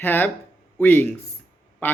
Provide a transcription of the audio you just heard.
Have wings.